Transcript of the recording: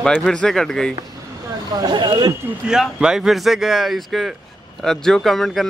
भाई फिर से कट गई। भाई फिर से गया इसके। जो कमेंट करना।